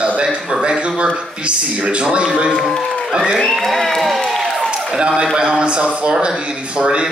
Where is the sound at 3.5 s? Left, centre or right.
Centre.